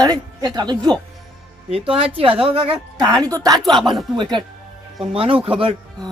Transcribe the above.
એક કાં તો જો. એ તો સાચી વાત હો કાકા. તાણી તો તાચું આબા નતું એક. પણ મને હું ખબર.